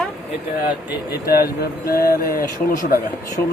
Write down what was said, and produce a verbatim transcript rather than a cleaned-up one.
এটা এ- এটা আসবে আপনার ষোলোশো টাকা। ষোলো।